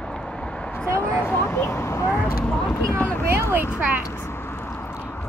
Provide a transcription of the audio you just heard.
So we're walking on the railway tracks.